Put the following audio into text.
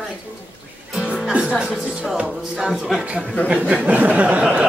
Right, isn't it? That's not it at all. We'll start again.